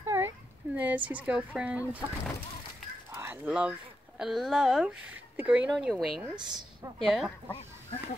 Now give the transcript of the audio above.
Alright, and there's his girlfriend. I love the green on your wings. Yeah.